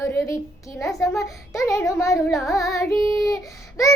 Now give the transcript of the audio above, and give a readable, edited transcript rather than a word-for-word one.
விக்கின சமர்த்தனும் அருளாழி.